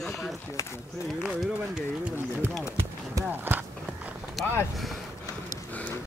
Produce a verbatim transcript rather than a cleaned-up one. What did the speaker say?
Hero hero बन गया, hero बन गया।